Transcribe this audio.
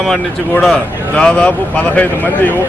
నుంచి కూడా దాదాపు 15 మంది.